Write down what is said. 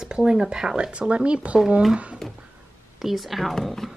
Pulling a palette. So let me pull these out.